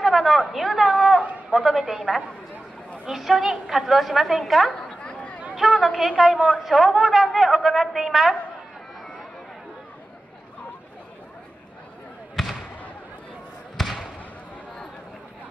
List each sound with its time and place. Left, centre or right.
0.0 s a sound: centre
1.7 s a woman's voice: centre
3.1 s a woman's voice: centre
5.0 s a sound: left
5.6 s a woman's voice: centre
12.4 s basketball bounce: centre
13.7 s basketball bounce: centre